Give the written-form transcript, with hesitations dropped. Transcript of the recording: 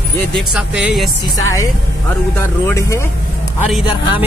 ये देख सकते हैं, ये शीशा है और उधर रोड है और इधर हमें।